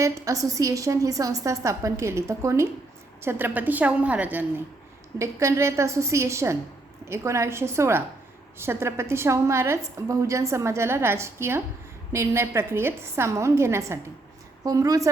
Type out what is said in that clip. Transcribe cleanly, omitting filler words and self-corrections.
रयत association ही संस्था स्थापन केली तर कोणी? छत्रपती शाहू महाराजांनी. डेक्कन रयत असोसिएशन 1916, छत्रपती शाहू महाराज, बहुजन समाजाला राजकीय निर्णय प्रक्रियेत सामावून घेण्यासाठी. होमरूल.